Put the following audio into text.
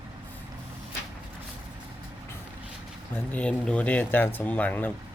มาเรียนดูที่อาจารย์สมหวังนะ